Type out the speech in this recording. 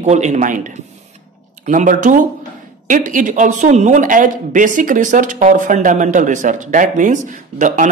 Goal in mind. Number two, it is also known as basic research or fundamental research. That means the